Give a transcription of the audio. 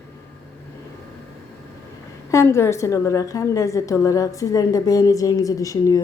Hem görsel olarak hem lezzet olarak sizlerin de beğeneceğinizi düşünüyorum.